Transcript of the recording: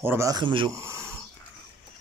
وربعه خمجو.